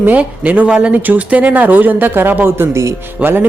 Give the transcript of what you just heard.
నేను వాళ్ళని చూస్తేనే నా రోజంతా ఖరాబ్ అవుతుంది. వాళ్ళని.